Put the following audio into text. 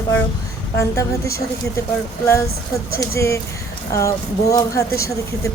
পারো, পান্তা ভাতের সাথে খেতে পারো, প্লাস হচ্ছে যে বোয়া ভাতের সাথে খেতে।